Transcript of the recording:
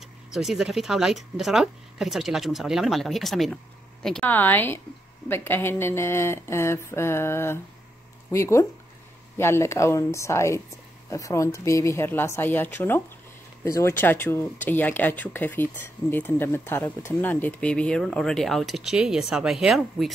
So see ከፊት how light እንደሰራሁት ከፊት ሰርቼላችሁ ነው የምሰራው። ሌላ ምንም አልነካም። ይሄ custom made ነው። Thank you. አይ በቃ ይሄንን ዊጉን ያለቀውን side front baby hair ላሳያችሁ ነው። ብዙዎቻችሁ ጥያቄያችሁ ከፊት እንዴት እንደምታረጉትና እንዴት baby hair ኡን already አውጥቼ የሳባ hair wig።